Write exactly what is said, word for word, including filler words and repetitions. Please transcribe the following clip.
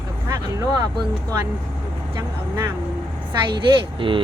ก็พากันรอเบิ่งก่อนจังเอาน้ำใส่เด้ อืม